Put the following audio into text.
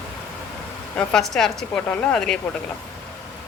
நம்ம ஃபஸ்ட்டு அரைச்சி போட்டோம்ல, அதிலே போட்டுக்கலாம்.